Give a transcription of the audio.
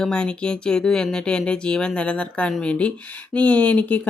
ബഹുമാനിക്കുകയും ചെയ്തു. എന്നിട്ട് എന്റെ ജീവൻ നിലനിർത്താൻ വേണ്ടി നീ എനിക്ക്